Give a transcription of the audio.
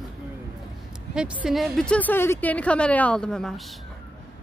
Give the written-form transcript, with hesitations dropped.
Hepsini, bütün söylediklerini kameraya aldım Ömer.